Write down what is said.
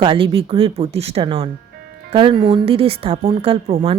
কালী বিগ্রহের প্রতিষ্ঠা নন, কারণ মন্দিরের স্থাপনকাল প্রমাণ।